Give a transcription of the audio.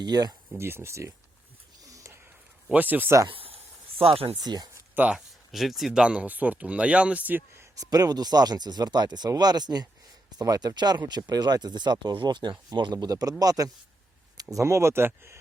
Є в дійсності. Ось і все. Саджанці та живці даного сорту в наявності. З приводу саджанців звертайтеся у вересні, ставайте в чергу чи приїжджайте з 10 жовтня, можна буде придбати, замовити.